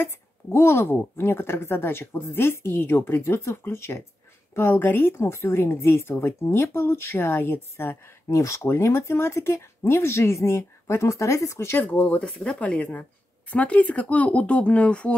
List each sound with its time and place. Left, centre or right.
0.0 s speech: left
8.3 s speech: left
8.6 s speech: left
11.9 s speech: left
12.2 s speech: centre